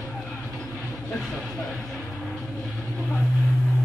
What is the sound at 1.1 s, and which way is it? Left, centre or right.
Speech, centre.